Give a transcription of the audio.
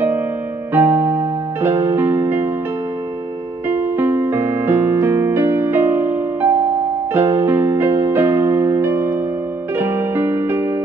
(no speech)